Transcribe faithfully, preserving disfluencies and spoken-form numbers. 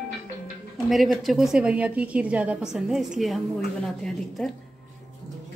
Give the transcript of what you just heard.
मेरे बच्चों को सेवैयाँ की खीर ज़्यादा पसंद है, इसलिए हम वही बनाते हैं अधिकतर।